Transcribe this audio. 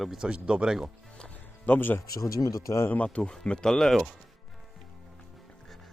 Robi coś dobrego. Dobrze, przechodzimy do tematu Metaleo.